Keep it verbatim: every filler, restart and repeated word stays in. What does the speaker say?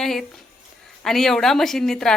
आहेत आणि एवढा मशीननी त्रास.